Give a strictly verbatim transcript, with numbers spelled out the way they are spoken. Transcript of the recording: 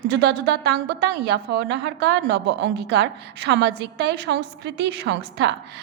Juda juda tangbwtang yaphao naharka Nobo Ongikar Samajik tai Sanskriti Songstha.